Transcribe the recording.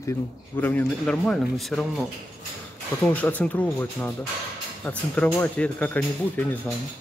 Ну, выровнены нормально, но все равно. Потом уж оцентровывать надо. Оцентровать, и это как они будут, я не знаю.